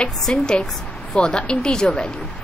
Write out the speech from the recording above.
Syntax for the integer value.